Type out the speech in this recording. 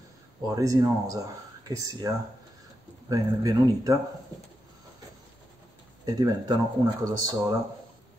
O resinosa che sia, viene unita e diventano una cosa sola.